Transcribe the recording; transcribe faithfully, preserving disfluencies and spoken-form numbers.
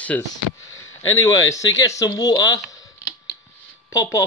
Anyway, so you get some water, pop off.